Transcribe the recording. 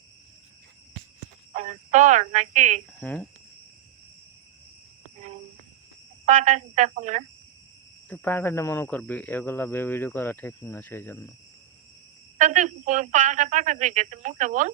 তোর নাকি? হুম। পাটা দেখো না। তুই পাঠালে মনে করবি এগুলা ভিডিও করা ঠিক না, সেই জন্য। তা তুই পাটা পাঠাবি কে? তুই মুখে বল।